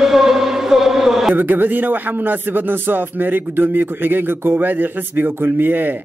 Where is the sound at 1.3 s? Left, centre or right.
Right.